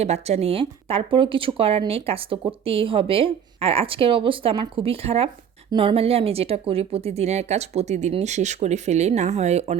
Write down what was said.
বাচ্চা নিয়ে। তারপরেও কিছু করার নেই, কাজ তো করতেই হবে। আর আজকের অবস্থা আমার খুবই খারাপ। নর্মালি আমি যেটা করি, প্রতিদিনের কাজ প্রতিদিনই শেষ করে ফেলি, না হয় অনেক।